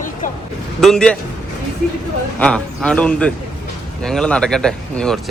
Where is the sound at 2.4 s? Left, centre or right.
Centre.